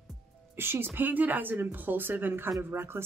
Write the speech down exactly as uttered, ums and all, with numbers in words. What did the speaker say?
She's painted as an impulsive and kind of reckless.